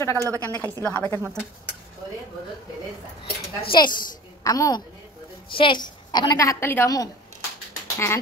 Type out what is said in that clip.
টাকার লোভে কেমনে খাইছিল হাবাইতের মতো। শেষ আমু, শেষ। এখন একটা হাততালি দাও আমু। হ্যাঁ।